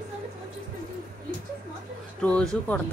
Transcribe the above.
రోజు కుడతా.